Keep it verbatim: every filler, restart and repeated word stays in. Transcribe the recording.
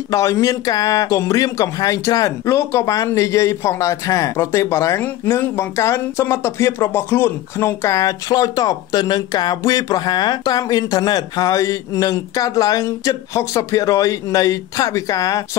ដោយមានការគំរាមកំហែងច្រើន។ លោកក៏បាននិយាយផងដែរថា ប្រទេសបារាំងនឹងបង្កើនសមត្ថភាពរបស់ខ្លួនក្នុងការឆ្លើយតបទៅនឹងការវាយប្រហារតាមអ៊ីនធឺណិត ហើយនឹងកើតឡើងជិតហុកសិបភាគរយនៃថវិកា។